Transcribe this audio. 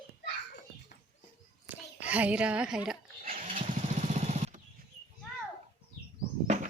ஹைரா ஹைரா.